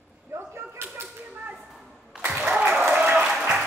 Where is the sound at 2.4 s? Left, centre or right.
Centre.